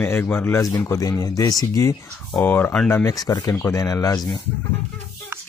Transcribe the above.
एक बार लाजमी इनको देनी है। देसी घी और अंडा मिक्स करके इनको देना है लाजमी।